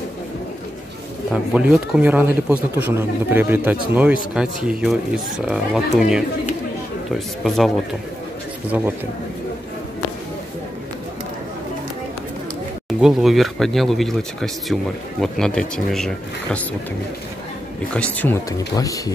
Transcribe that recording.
Так, бульетку мне рано или поздно тоже нужно приобретать, но искать ее из латуни, то есть с позолоту, с позолотой. Голову вверх поднял, увидел эти костюмы, вот над этими же красотами. И костюмы-то неплохие.